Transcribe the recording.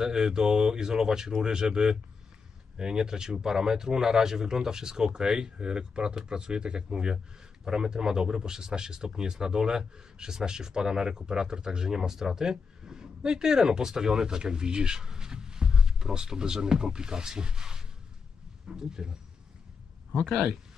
Doizolować rury, żeby nie traciły parametru. Na razie wygląda wszystko ok. Rekuperator pracuje, tak jak mówię, parametr ma dobry, bo 16 stopni jest na dole, 16 wpada na rekuperator, także nie ma straty. No i tyle, no postawiony tak jak widzisz, prosto, bez żadnych komplikacji. I tyle. Okej.